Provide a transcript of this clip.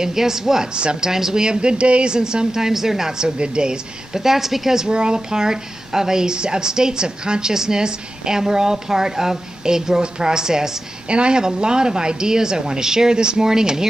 And guess what? Sometimes we have good days and sometimes they're not so good days. But that's because we're all a part of states of consciousness, and we're all part of a growth process. And I have a lot of ideas I want to share this morning, and here.